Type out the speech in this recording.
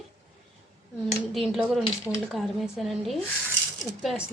దీంట్లో ఒక 2 స్పూన్లు కారం వేసానండి. ఉప్పు వేస్తున్నాను.